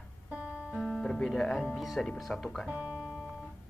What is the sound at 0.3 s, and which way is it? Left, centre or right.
Music, centre.